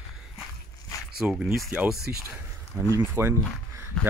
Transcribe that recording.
So, genießt die Aussicht, meine lieben Freunde. Ja.